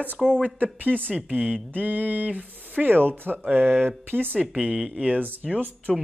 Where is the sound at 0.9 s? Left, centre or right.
Left.